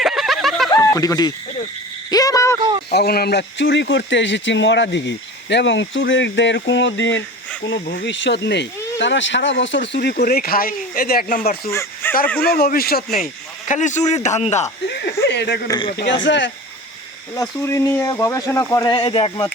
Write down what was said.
কোনটি কোনটি? এখন আমরা চুরি করতে এসেছি মরা দিঘি, এবং চুরিদের কোনো দিন কোনো ভবিষ্যৎ নেই। তারা সারা বছর চুরি করেই খায়। এই যে এক নম্বর চুর, তার কোনো ভবিষ্যৎ নেই, খালি চুরির ধান্দা। ঠিক আছে, ওরা চুরি নিয়ে গবেষণা করে। এই যে একমাত্র।